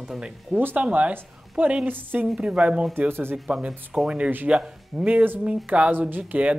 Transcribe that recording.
Também custa mais, porém ele sempre vai manter os seus equipamentos com energia, mesmo em caso de queda.